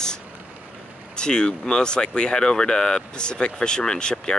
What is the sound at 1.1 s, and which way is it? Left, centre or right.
Speech, centre.